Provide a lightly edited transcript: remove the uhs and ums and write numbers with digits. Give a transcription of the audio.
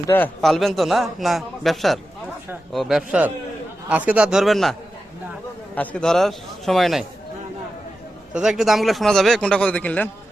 এটা পালবেন তো না, না ব্যবসার? ও ব্যবসার। আজকে তো আর ধরবেন না, আজকে ধরার সময় নাই। চাচা একটু দামগুলো শোনা যাবে, কোনটা কত দিয়ে কিনলেন?